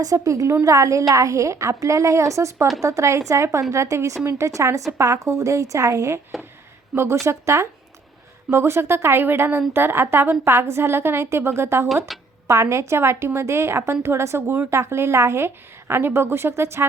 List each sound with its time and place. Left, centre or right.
0.0 s a woman's voice: right
12.1 s speech: centre
12.5 s a woman's voice: right